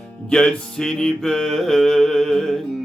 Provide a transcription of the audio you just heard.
Gel seni ben.